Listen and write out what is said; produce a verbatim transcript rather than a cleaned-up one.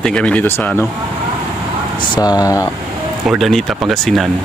Kami dito sa ano, sa Urdaneta, Pangasinan.